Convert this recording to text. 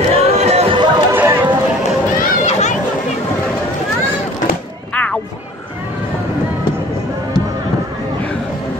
Ow.